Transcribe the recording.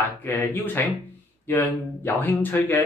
嘅邀請，讓有興趣嘅。